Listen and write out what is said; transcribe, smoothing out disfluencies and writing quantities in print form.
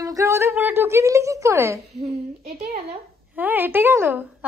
মুখের মধ্যে পুরো ঢুকিয়ে দিলি কি করে? এটে গেল। হ্যাঁ, এটে গেল।